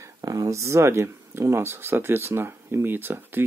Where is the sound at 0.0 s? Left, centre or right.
Right.